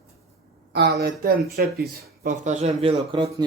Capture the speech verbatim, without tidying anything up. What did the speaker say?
Ale ten przepis powtarzałem wielokrotnie.